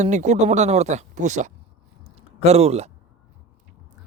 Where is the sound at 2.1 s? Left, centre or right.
Right.